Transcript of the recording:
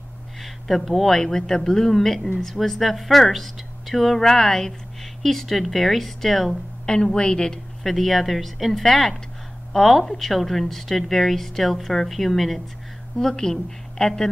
The boy with the blue mittens was the first to arrive. He stood very still and waited for the others. In fact, all the children stood very still for a few minutes, looking at the